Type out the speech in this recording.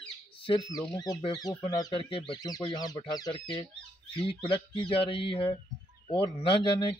सिर्फ लोगों को बेवकूफ़ बना करके बच्चों को यहाँ बैठा करके फ़ी कलेक्ट की जा रही है और न जाने।